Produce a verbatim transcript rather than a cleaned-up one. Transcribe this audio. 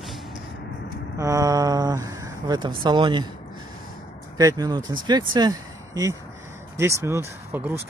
А, в этом салоне пять минут инспекция и десять минут погрузка.